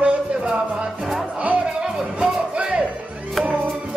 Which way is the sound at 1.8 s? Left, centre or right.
Centre.